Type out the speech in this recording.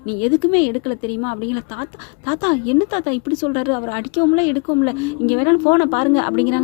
நீ எதுக்குமே எடுக்கல தெரியுமா அப்படிங்கிற. தாத்தா தாத்தா என்ன தாத்தா இப்படி சொல்கிறாரு, அவர் அடிக்கவும் இல்லை எடுக்கவும் இல்லை, இங்கே வேணாலும் ஃபோனை பாருங்க அப்படிங்கிறாங்க.